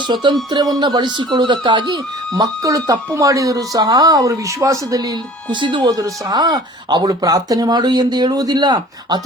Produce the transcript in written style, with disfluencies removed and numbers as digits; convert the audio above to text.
ಸ್ವತಂತ್ರವನ್ನು ಬಳಸಿಕೊಳ್ಳುವುದಕ್ಕಾಗಿ ಮಕ್ಕಳು ತಪ್ಪು ಮಾಡಿದರೂ ಸಹ, ಅವರು ವಿಶ್ವಾಸದಲ್ಲಿ ಕುಸಿದು ಹೋದರೂ ಸಹ, ಅವಳು ಪ್ರಾರ್ಥನೆ ಮಾಡು ಎಂದು ಹೇಳುವುದಿಲ್ಲ. ಅಥವಾ.